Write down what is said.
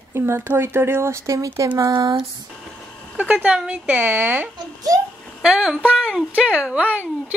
今トイトレをしてみてます。ココちゃん見て。うん、パンチュ one。